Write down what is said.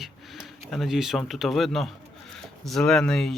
Я надіюсь, вам тут видно. Зелений.